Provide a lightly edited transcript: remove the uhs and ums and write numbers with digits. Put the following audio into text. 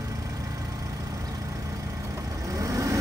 (no speech)